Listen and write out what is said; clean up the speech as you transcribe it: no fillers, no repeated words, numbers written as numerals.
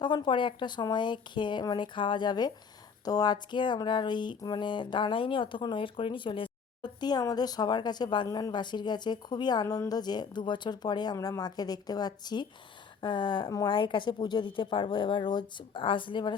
তখন পরে একটা সময়ে খেয়ে মানে খাওয়া যাবে। তো আজকে আমরা আর ওই মানে দাঁড়াইনি, অতক্ষণ ওয়েট করিনি, চলে। সত্যি আমাদের সবার কাছে বাগনানবাসীর কাছে খুবই আনন্দ যে 2 বছর পরে আমরা মাকে দেখতে পাচ্ছি, মায়ের কাছে পুজো দিতে পারবো। এবার রোজ আসলে মানে।